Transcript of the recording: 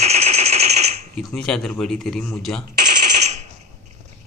इतनी चादर पड़ी तेरी मुझा।